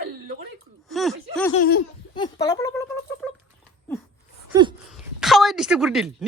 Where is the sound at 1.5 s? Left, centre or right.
Left.